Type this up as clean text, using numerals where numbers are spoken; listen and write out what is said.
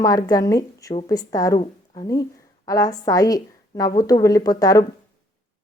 మార్గాన్ని చూపిస్తారు అని అలా సాయి నవ్వుతూ వెళ్ళిపోతారు.